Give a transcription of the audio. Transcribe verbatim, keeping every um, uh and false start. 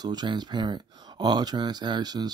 Transparent. All transactions.